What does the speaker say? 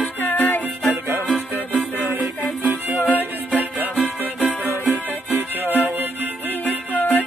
Из-под камушка быстро река течет, из-под камушка быстро река течет. Из-под.